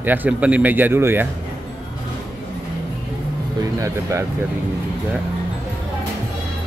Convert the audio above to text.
Ya, simpen di meja dulu ya. Oh, ini ada bakerynya juga.